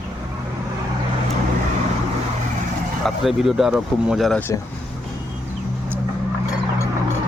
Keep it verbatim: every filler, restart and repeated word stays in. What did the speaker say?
রাত্রে ভিডিওটা আরও খুব মজার আছে।